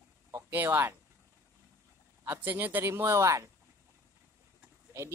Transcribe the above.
Oke, Wan. Absennyo tarimo, Wan. Edi.